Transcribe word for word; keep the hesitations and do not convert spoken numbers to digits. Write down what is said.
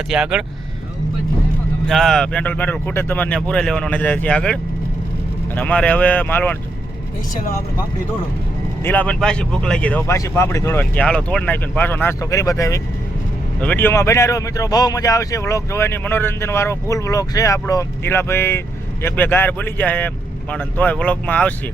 આગળ. હા, petrol petrol ખૂટે તમારે ત્યાં પૂરાઈ લેવાનો નજરાથી આગળ. અને અમારે હવે માલવણ સ્પેશિયલ આપણે પાપડી તોડો. દિલાબેન પાછી ભૂખ લાગી તો પાછી પાપડી તોડવાની કે હાલો તોડ નાખ્યું, પાછો નાસ્તો કરી બતાવી. તો વિડીયોમાં બન્યા રહ્યો મિત્રો, બહુ મજા આવશે વ્લોગ જોવાની. મનોરંજન વાળો ફૂલ વ્લોગ છે આપણો. દિલાભાઈ એક બે ગાયર બોલી જાય પણ તોય વ્લોગમાં આવશે.